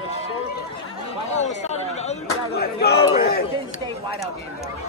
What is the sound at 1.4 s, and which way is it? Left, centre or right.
Chatter, centre.